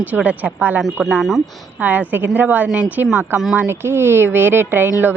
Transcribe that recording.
కూడా చెప్పాలనుకున్నాను. సికింద్రాబాద్ నుంచి మా ఖమ్మానికి వేరే ట్రైన్లో.